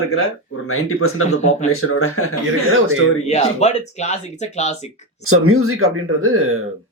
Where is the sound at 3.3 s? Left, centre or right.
Left.